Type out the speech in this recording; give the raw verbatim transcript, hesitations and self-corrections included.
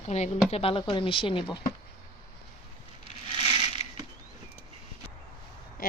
এখন এগুলোকে ভালো করে মিশিয়ে নিব।